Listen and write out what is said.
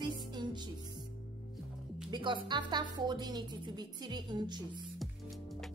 6 inches, because after folding it, it will be 3 inches.